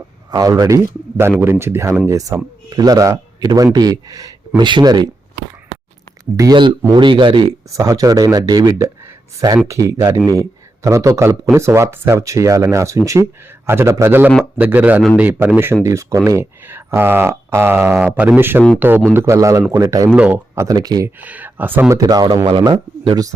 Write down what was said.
Already దాని గురించి ధ్యానం చేస్తాం. పిల్లరా, ఇటువంటి మిషనరీ డిఎల్ మూడీ గారి సహచరుడైన డేవిడ్ శాన్కీ గారిని తనతో కలుపుకుని సువార్త సేవ చేయాలని ఆశించి అచట ప్రజల దగ్గర నుండి పర్మిషన్ తీసుకొని ఆ పర్మిషన్తో ముందుకు వెళ్ళాలనుకునే టైంలో అతనికి అసమ్మతి రావడం వలన.